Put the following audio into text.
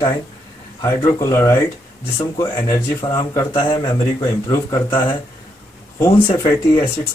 Hydrochloride जिस्म को energy फराहम करता है, मेमोरी को इम्प्रूव करता है, खून से फैटी एसिड्स।